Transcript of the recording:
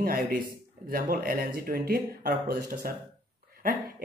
IUDs, example LNG 20 আৰু প্ৰজেষ্টাচাৰ্ট।